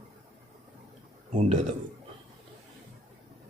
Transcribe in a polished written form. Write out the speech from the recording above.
ఉండెదవు.